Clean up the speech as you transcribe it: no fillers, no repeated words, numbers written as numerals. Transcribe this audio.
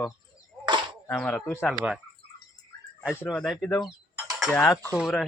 અમારા તુષાલભાઈ, આશીર્વાદ આપી દઉં કે આખું વર્ષ.